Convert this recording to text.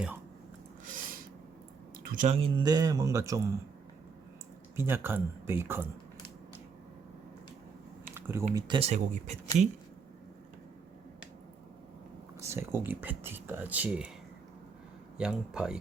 두 장인데 뭔가 좀 빈약한 베이컨, 그리고 밑에 쇠고기 패티, 쇠고기 패티까지, 양파.